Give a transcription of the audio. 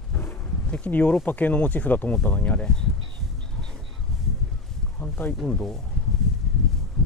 てっきりヨーロッパ系のモチーフだと思ったのに、あれ。反対運動。